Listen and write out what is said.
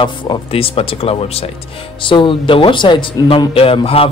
Of this particular website. So the website have